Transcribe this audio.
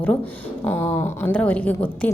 ಅವರು. ಅಂದ್ರೆ ಅವರಿಗೆ ಗೊತ್ತಿಲ್ಲ.